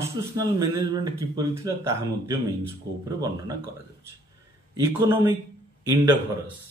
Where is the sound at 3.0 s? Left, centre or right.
Centre.